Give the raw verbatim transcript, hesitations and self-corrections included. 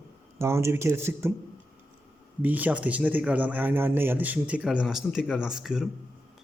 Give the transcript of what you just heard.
Daha önce bir kere sıktım. Bir iki hafta içinde tekrardan aynı haline geldi. Şimdi tekrardan açtım. Tekrardan sıkıyorum.